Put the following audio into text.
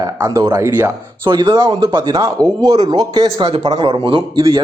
அந்த ஒரு idea. So இதை தான் வந்து பார்த்தீங்கன்னா ஒவ்வொரு லோகேஷ் கனகராஜ் படங்கள் வரும்போதும் இது.